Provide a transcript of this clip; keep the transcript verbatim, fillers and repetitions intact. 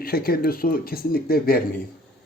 Şekerli su kesinlikle vermeyin.